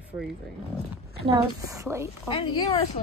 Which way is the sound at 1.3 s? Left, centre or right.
Centre.